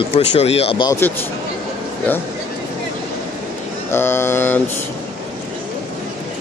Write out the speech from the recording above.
Pressure here about it, yeah, and.